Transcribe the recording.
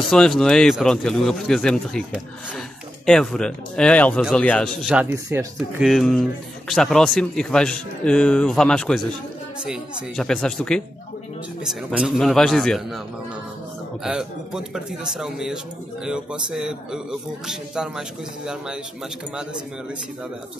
Não é? E pronto, a língua portuguesa é muito rica. Évora, Elvas, aliás, já disseste que está próximo e que vais levar mais coisas. Sim. Já pensaste o quê? Já pensei, não posso Mas não vais dizer? Não. Okay. O ponto de partida será o mesmo. Eu vou acrescentar mais coisas e dar mais camadas e maior densidade à